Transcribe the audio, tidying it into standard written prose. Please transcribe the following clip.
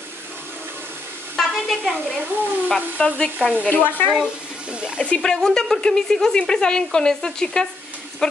Patas de cangrejo. Patas de cangrejo. Si preguntan por qué mis hijos siempre salen con estas, chicas, es porque